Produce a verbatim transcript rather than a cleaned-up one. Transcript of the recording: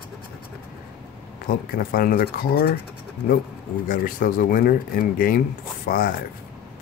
Pump, can I find another card? Nope. We got ourselves a winner in game five.